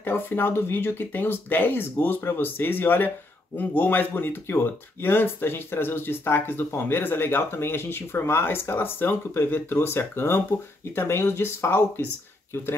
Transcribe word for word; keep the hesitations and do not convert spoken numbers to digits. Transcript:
Até o final do vídeo que tem os dez gols para vocês e olha, um gol mais bonito que o outro. E antes da gente trazer os destaques do Palmeiras, é legal também a gente informar a escalação que o P V trouxe a campo e também os desfalques que o treinador